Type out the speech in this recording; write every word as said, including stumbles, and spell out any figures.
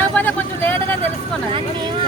కాకపోతే కొంచెం లేటుగా తెలుసుకున్నారు.